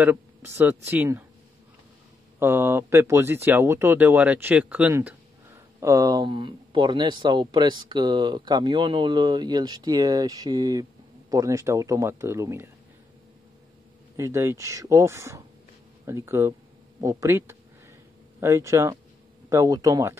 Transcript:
Să țin pe poziția auto, deoarece când pornesc sau opresc camionul, el știe și pornește automat luminile. Deci de aici off, adică oprit, aici pe automat.